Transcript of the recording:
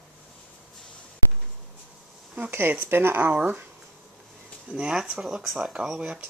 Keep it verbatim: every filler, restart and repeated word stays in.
Okay, it's been an hour, and that's what it looks like all the way up to